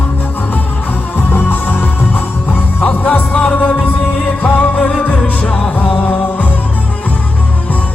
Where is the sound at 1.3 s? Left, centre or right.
Left.